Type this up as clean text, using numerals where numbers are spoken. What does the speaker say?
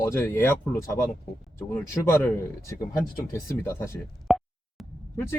어제 예약콜로 잡아놓고 오늘 출발을 지금 한 지 좀 됐습니다. 사실. 솔직히.